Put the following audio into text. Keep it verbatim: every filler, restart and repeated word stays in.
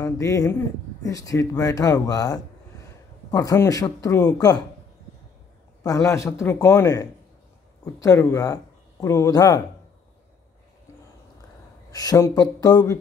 देह में स्थित बैठा हुआ। प्रथम शत्रु कः, पहला शत्रु कौन है? उत्तर हुआ क्रोधा। संपत्तौ।